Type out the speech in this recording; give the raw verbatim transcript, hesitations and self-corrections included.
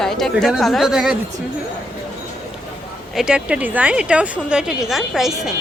এটা একটা কালার। এখানে দুইটা দেখাই দিচ্ছি। এটা একটা ডিজাইন, এটাও সুন্দর একটা design, price same.